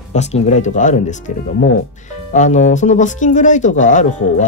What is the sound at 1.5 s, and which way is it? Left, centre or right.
Speech, left.